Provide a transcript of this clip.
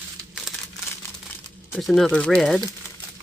There's another red.